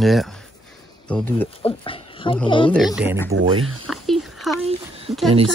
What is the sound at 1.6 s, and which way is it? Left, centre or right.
Speech, centre.